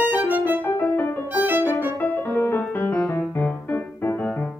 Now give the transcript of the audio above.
(no speech)